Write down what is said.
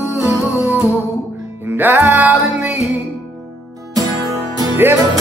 And I'll be me.